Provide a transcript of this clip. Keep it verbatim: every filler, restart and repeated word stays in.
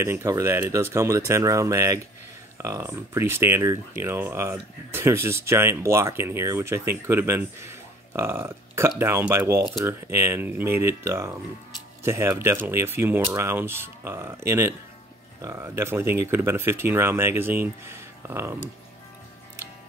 I didn't cover that. It does come with a ten round mag. Um, pretty standard, you know. Uh, there's this giant block in here, which I think could have been uh, cut down by Walther and made it um, to have definitely a few more rounds uh, in it. Uh, definitely think it could have been a fifteen round magazine. Um,